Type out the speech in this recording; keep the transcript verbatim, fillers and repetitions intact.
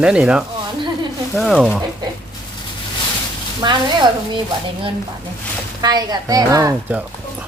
แน่นี่เนาะ อ่อน เอ้า มาเลยว่าตรงนี้บัดได้เงินบัดนี้ไข่กับแต่ เอ้า ละ เจ้า